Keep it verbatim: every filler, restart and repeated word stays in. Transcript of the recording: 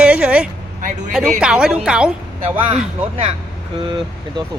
เฉย ให้ดู ให้ดูเก่าให้ดูเก่า แต่ว่ารถเนี่ยคือเป็นตัวสูง